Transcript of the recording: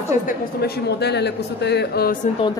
Aceste costume și modelele cusute sunt o